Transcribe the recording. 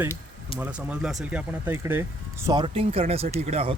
तुम्हाला समजलं असेल की आपण आता इकडे सॉर्टिंग करण्यासाठी इकडे आहोत.